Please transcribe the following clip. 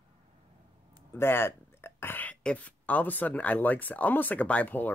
That if all of a sudden I like, almost like a bipolar.